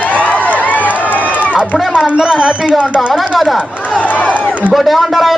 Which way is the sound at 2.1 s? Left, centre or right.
Right.